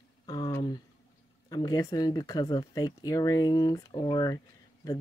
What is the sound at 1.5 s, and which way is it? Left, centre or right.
Speech, centre.